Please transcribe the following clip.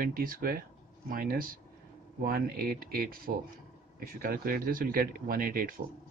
20 square minus 1884. If you calculate this, you'll get 1884.